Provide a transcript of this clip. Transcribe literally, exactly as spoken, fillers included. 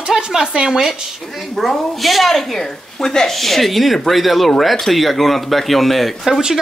Touch my sandwich. Hey, bro. Get out of here with that shit. Shit, you need to braid that little rat tail you got going out the back of your neck. Hey, what you got?